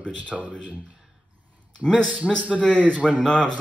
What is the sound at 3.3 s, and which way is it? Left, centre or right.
Speech, left.